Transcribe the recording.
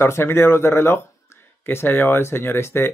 14.000 euros de reloj que se ha llevado el señor este.